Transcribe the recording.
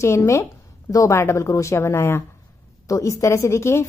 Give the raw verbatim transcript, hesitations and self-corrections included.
Chain में दो बार double crochet बनाया। तो इस तरह से देखिए।